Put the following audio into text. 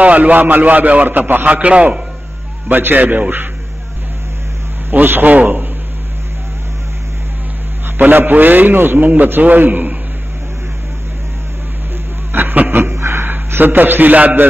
الوا ملوا به ورته پخه کړه، بچی به وشو. اوس خو خپله پوهېږئ، نو اوس موږ به څه وایو، څه تفصیلات به.